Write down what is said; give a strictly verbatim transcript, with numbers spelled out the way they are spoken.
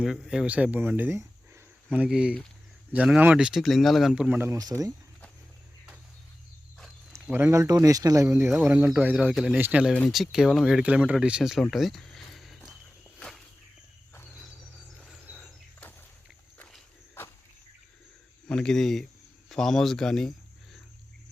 వ్యవసాయ భూమి అండి ఇది. మనకి జనగామ డిస్టిక్, లింగాల ఘన్పూర్ మండలం వస్తుంది. వరంగల్ to national highway ఉంది కదా, వరంగల్ టు హైదరాబాద్కి వెళ్ళే నేషనల్ హైవే నుంచి కేవలం ఏడు కిలోమీటర్ డిస్టెన్స్లో ఉంటుంది. మనకి ఇది ఫామ్ హౌస్ కానీ.